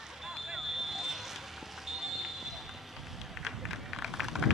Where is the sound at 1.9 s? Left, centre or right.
Centre.